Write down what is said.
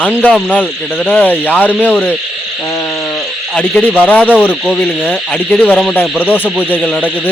4ஆம் நாள் கிட்டத்தட்ட யாருமே ஒரு அடிக்கடி வராத ஒரு கோவிலுங்க. அடிக்கடி வர மாட்டாங்க. பிரதோஷ பூஜைகள் நடக்குது.